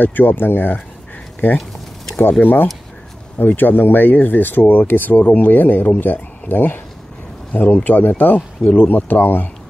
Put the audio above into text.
ឲ្យជាប់នឹងគេគាត់វាមកវាជាប់នឹងមេឃវាស្រួលគេស្រួលរុំវានេះរុំចែកអញ្ចឹងរុំជាប់អញ្ចឹងទៅវាលូតមកត្រង់។